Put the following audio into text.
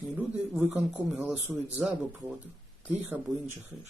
Люди в виконкомі голосують за або проти тих або інших рішень.